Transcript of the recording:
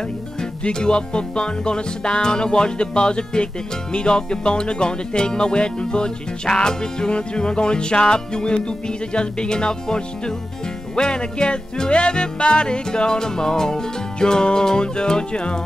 You, dig you up for fun, gonna sit down and watch the buzzard pick the meat off your bone. They're gonna take my wet and butcher, chop it through and through. I'm gonna chop you into pieces just big enough for stew. When I get through, everybody gonna moan, Jones, oh Jones.